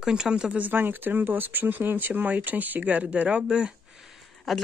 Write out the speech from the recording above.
Kończyłam to wyzwanie, którym było sprzątnięcie mojej części garderoby. A